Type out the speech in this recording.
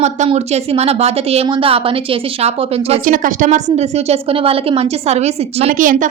మొత్తం ఊడ్చేసి మన బాధ్యత ఏముందో ఆ పని చేసి షాప్ ఓపెన్ చేసి వచ్చిన కస్టమర్స్ ని రిసీవ్ చేసుకుని వాళ్ళకి మంచి సర్వీస్ ఇచ్చి మనకి ఎంత.